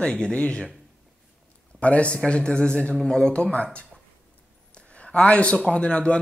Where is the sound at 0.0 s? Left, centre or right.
Centre.